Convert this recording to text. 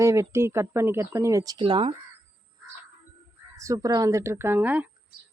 வெட்டி கட் பண்ணி கட் பண்ணி வச்சுக்கலாம். சூப்பராக வந்துட்டுருக்காங்க.